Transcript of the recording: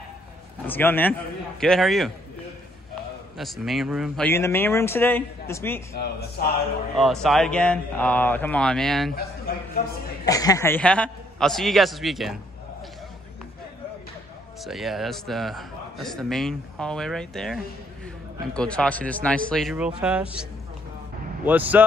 How's it going, man? Good, how are you? That's the main room. Are you in the main room today, this week? No, that's side. Oh, side again? Oh, come on, man. Yeah? I'll see you guys this weekend. So yeah, that's the main hallway right there. I'm gonna go talk to this nice lady real fast. What's up?